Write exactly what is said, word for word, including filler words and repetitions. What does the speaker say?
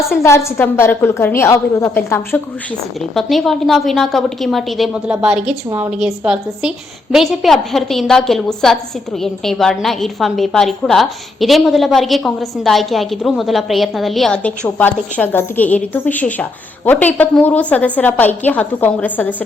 ತಹಸೀಲ್ದಾರ್ ಚಿದಂಬರ ಕುಲಕರ್ಣಿ ಅವಿರೋಧ ಫಲಿತಾಂಶ ಘೋಷಿಸಿದರು. ಇಪ್ಪತ್ತನೇ ವಾರ್ಡಿನ ವೀಣಾ ಕವಟಗಿಮಠ ಇದೇ ಮೊದಲ ಬಾರಿಗೆ ಚುನಾವಣೆಗೆ ಸ್ಪರ್ಧಿಸಿ ಬಿಜೆಪಿ ಅಭ್ಯರ್ಥಿಯಿಂದ ಗೆಲುವು ಸಾಧಿಸಿದ್ರು. ಎಂಟನೇ ವಾರ್ಡ್ನ ಇರ್ಫಾನ್ ಬೇಪಾರಿ ಕೂಡ ಇದೇ ಮೊದಲ ಬಾರಿಗೆ ಕಾಂಗ್ರೆಸ್ನಿಂದ ಆಯ್ಕೆಯಾಗಿದ್ದರು. ಮೊದಲ ಪ್ರಯತ್ನದಲ್ಲಿ ಅಧ್ಯಕ್ಷ, ಉಪಾಧ್ಯಕ್ಷ ಗದ್ದುಗೆ ಏರಿದ್ದು ವಿಶೇಷ. ಒಟ್ಟು ಇಪ್ಪತ್ಮೂರು ಸದಸ್ಯರ ಪೈಕಿ ಹತ್ತು ಕಾಂಗ್ರೆಸ್ ಸದಸ್ಯರು.